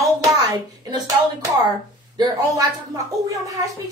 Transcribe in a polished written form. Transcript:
On live in a stolen car. They're on live talking about, oh, we on the high speed.